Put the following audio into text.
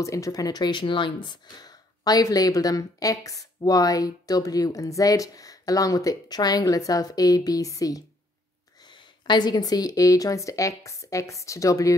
Interpenetration lines. I've labelled them X, Y, W and Z, along with the triangle itself, ABC. As you can see, A joins to X, X to W,